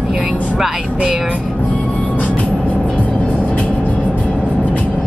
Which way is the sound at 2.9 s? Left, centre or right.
Left.